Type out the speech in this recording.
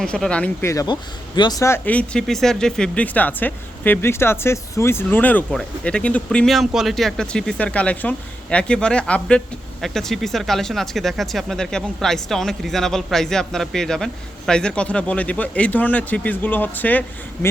অংশটা রানিং পেয়ে যাব। ভিউয়ার্সরা, এই থ্রি পিসের যে ফেব্রিক্সটা আছে সুইস লোনের উপরে। এটা কিন্তু প্রিমিয়াম কোয়ালিটি একটা থ্রি পিসের কালেকশন, একেবারে আপডেট একটা থ্রি পিসের কালেকশন আজকে দেখাচ্ছি আপনাদেরকে এবং প্রাইসটা অনেক রিজনেবল প্রাইসে আপনারা পেয়ে যাবেন। প্রাইসের কথাটা বলে দিব। এই ধরনের থ্রি পিসগুলো হচ্ছে।